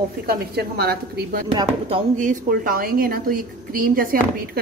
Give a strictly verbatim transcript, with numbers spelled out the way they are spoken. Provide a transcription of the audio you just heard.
Coffee का mixture हमारा तकरीबन, मैं आपको बताऊंगी, इसको उल्टाएंगे ना तो ये क्रीम जैसे हम बीट।